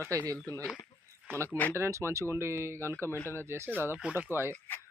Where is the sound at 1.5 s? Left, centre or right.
Left.